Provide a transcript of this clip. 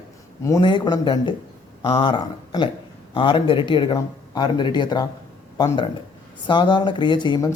3 ഗുണം 2 6 അല്ലേ? 6-ന്റെ ഇരട്ടി എടുക്കണം. 6-ന്റെ ഇരട്ടി എത്ര? 12. സാധാരണ ക്രിയ ചെയ്യുമ്പം.